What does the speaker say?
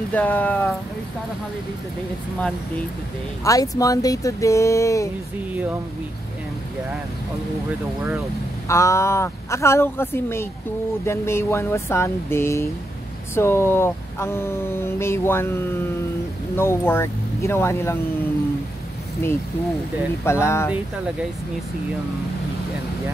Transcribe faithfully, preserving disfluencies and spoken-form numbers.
uh, No, it's not a holiday today. It's Monday today. Ah, it's Monday today. Museum weekend yan. All over the world. Ah, akala ko kasi May two, then May one was Sunday. So, ang May one no work, ginawa nilang May two. Hindi, Hindi pala. Monday talaga is museum weekend yan.